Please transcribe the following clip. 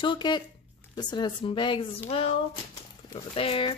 Toolkit. This one has some bags as well. Put it over there.